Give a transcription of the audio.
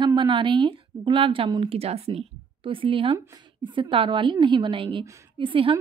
हम बना रहे हैं गुलाब जामुन की चाशनी, तो इसलिए हम इससे तार वाली नहीं बनाएंगे। इसे हम